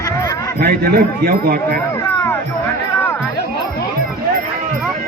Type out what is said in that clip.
ใครจะเริ่มเขียวก่อนกัน